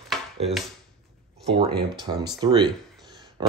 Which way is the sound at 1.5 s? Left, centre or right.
Centre.